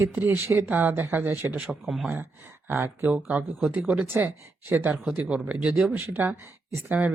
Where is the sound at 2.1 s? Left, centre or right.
Right.